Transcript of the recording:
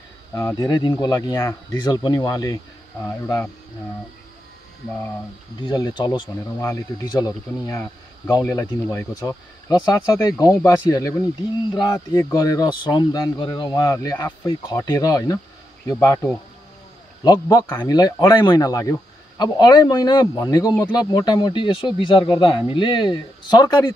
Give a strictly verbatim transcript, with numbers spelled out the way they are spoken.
धेरै दिनको लागि यहाँ डिजल पनि उहाँले एउटा डिजलले चलोस् भनेर उहाँले त्यो डिजलहरू पनि यहाँ गाउँलेलाई दिनुभएको छ। र साथसाथै गाउँवासीहरूले पनि दिनरात एक गरेर श्रमदान गरेर उहाँहरूले आफै खटेर होइन यो बाटो लगभग हामीलाई अढाई महिना लाग्यो। अब अढाई महिना भन्नेको मतलब मोटामोटी यसो विचार गर्दा हामीले सरकारी।